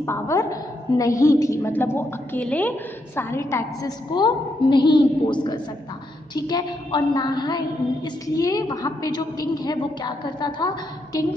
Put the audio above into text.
Power नहीं थी, मतलब वो अकेले सारे टैक्सेस को नहीं इम्पोज कर सकता, ठीक है। और ना ही इसलिए वहाँ पे जो किंग है वो क्या करता था, किंग।